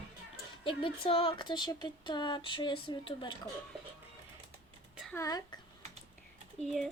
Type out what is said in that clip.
Jakby co, ktoś się pyta, czy jestem youtuberką. Tak.